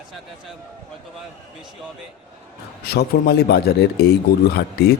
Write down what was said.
সফরমালী বাজারের এই গরুর হাটটি।